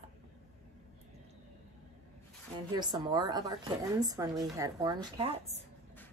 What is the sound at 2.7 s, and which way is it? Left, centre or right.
A woman's voice, centre.